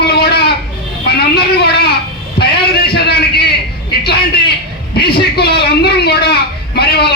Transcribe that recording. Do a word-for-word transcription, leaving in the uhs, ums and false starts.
కూడా మనందరినీ కూడా తయారు చేసేదానికి ఇట్లాంటి బీసీ కులాలందరం కూడా మరి వాళ్ళ.